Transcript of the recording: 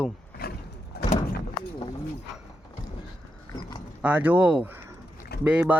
આ જુઓ, બે.